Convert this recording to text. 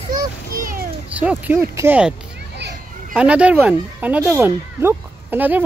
So cute. So cute cat. Another one, another one. Look, another one.